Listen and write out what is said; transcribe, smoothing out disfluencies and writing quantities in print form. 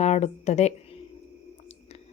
ಲಾಡುತ್ತದೆ.